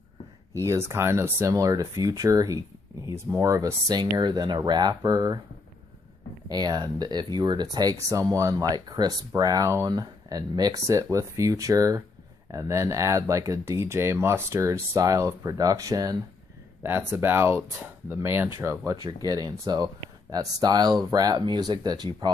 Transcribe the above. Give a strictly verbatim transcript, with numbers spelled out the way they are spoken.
He is kind of similar to Future. He he's more of a singer than a rapper. And if you were to take someone like Chris Brown and mix it with Future and then add like a D J Mustard style of production, that's about the mantra of what you're getting. So that style of rap music that you probably